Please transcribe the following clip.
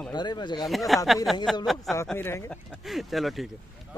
अरे मैं जगा लूंगा, साथ में ही रहेंगे सब लोग, साथ में ही रहेंगे। चलो ठीक है।